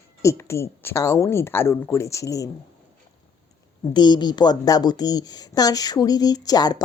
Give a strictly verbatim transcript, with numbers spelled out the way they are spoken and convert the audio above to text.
একটি ছাউনি ধারণ করেছিলেন। দেবী পদ্মাবতী তাঁর শরীরের চারপাশে।